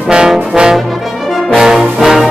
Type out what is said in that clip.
(no speech)